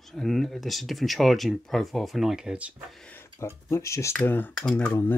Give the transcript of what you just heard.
And there's a different charging profile for NiCads. But let's just bung that on